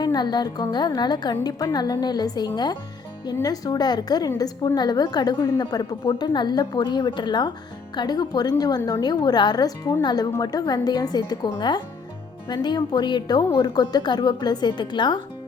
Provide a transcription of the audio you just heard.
நல்லா இருக்குங்க. அதனால் கண்டிப்பாக நல்லெண்ணெயில் செய்யுங்க. எண்ணெய் சூடாக இருக்குது. 2 ஸ்பூன் அளவு கடுகு உளுந்த பருப்பு போட்டு நல்லா பொரிய விட்டுறலாம். கடுகு பொரிஞ்சு வந்தோடனே ஒரு அரை ஸ்பூன் அளவு மட்டும் வெந்தயம் சேர்த்துக்கோங்க. வெந்தயம் பொரியட்டும். ஒரு கொத்து கருவேப்பிலை சேர்த்துக்கலாம்.